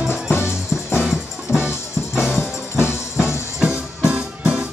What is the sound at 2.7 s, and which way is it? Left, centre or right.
Music, left.